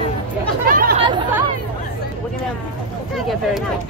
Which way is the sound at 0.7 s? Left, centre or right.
Right.